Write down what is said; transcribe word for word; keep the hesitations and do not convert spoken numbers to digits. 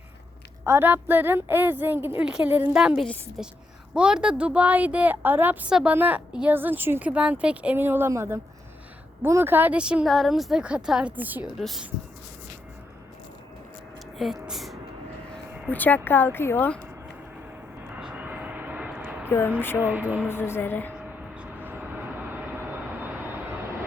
Arapların en zengin ülkelerinden birisidir. Bu arada Dubai'de Arapsa bana yazın çünkü ben pek emin olamadım. Bunu kardeşimle aramızda tartışıyoruz. Evet. Uçak kalkıyor. Görmüş olduğunuz üzere.